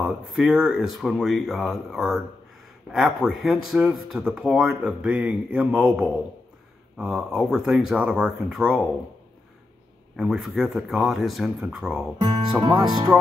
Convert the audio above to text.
Fear is when we are apprehensive to the point of being immobile over things out of our control. And we forget that God is in control. So my strong